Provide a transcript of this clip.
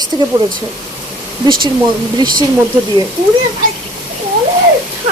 থেকে পড়েছে বৃষ্টির মধ্যে দিয়ে।